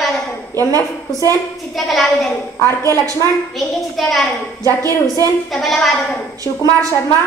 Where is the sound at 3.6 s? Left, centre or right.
Centre.